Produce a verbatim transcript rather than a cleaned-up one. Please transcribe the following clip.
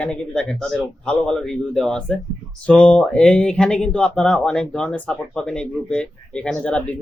এখানে কিন্তু দেখেন তাদের ভালো ভালো রিভিউ দেওয়া আছে। সো এখানে কিন্তু আপনারা অনেক ধরনের সাপোর্ট পাবেন এই গ্রুপে। এখানে যারা।